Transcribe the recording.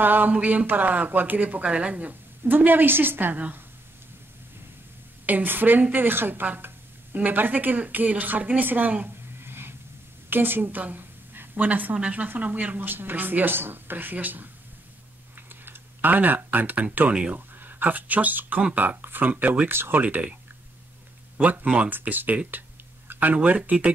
Muy bien para cualquier época del año. ¿Dónde habéis estado? Enfrente de Hyde Park. Me parece que los jardines eran Kensington. Buena zona, es una zona muy hermosa de Preciosa, preciosa. Ana and Antonio have just come back from a week's holiday. What month is it? And where did they